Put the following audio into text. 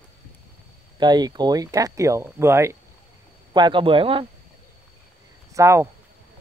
Cây cối các kiểu, bưởi. Quả có bưởi không? Rau.